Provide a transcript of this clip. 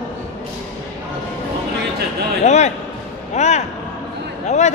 Давай. А, давай.